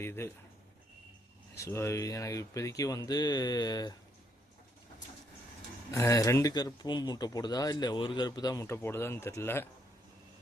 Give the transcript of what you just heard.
இது. ஸோ எனக்கு இப்போதைக்கு வந்து ரெண்டு கருப்பும் முட்டை போடுதா இல்லை ஒரு கருப்பு தான் முட்டை போடுதான்னு தெரில.